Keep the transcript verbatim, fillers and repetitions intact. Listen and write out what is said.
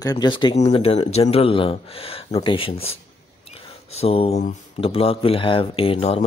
Okay, I'm just taking the general uh, notations. So the block will have a normal.